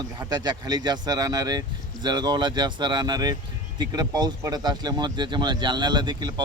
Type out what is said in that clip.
घाटाच्या खाली जास्त राहणार आहे, जळगावला जास्त राहणार आहे. तिकडं पाऊस पडत असल्यामुळं त्याच्यामुळे जालन्याला देखील पाऊस.